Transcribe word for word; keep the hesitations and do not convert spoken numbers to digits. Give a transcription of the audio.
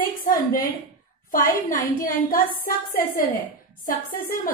Six hundred five ninety nine का successor है। Successor.